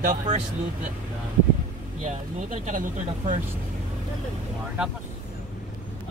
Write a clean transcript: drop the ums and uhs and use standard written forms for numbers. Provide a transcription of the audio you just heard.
The first Luther. Yeah, Luther tsaka Luther the first. Tapos,